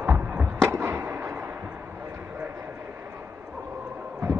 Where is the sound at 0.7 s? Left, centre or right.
Right.